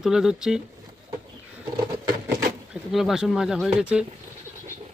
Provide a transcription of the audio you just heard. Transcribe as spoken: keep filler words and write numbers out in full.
তুলে ধরছি। এতগুলো বাসন মাজা হয়ে গেছে।